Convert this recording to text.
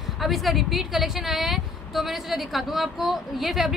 अब इसका repeat collection आया है तो मैंने सोचा दिखा दूँ आपको। ये फैब्रिक।